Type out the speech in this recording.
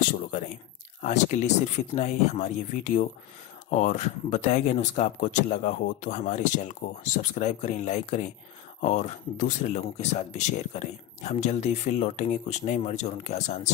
शुरू करें। आज के लिए सिर्फ इतना ही। हमारी ये वीडियो और बताया गया नुस्खा आपको अच्छा लगा हो तो हमारे चैनल को सब्सक्राइब करें, लाइक करें और दूसरे लोगों के साथ भी शेयर करें। हम जल्दी फिर लौटेंगे कुछ नए मर्ज और उनके आसान।